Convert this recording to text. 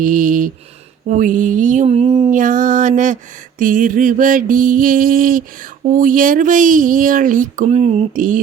உய்யும் ஞான திருவடியே உயர்வை அளிக்கும்.